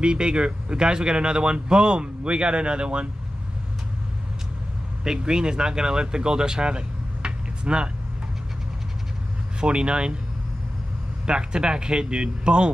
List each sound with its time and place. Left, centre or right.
0.0 s speech: centre
5.0 s speech: centre
9.6 s speech: centre
11.2 s speech: centre